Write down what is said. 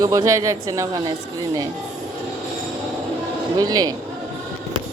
বোঝাই যাচ্ছে না ওখানে স্ক্রিনে, বুঝলি?